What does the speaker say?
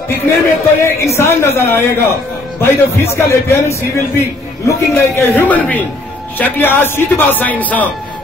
दिखने में तो ये इंसान नजर आएगा, by the physical appearance he will be looking like a human being. شکلہِ آسہِ یہِ تہِ باسان انسان۔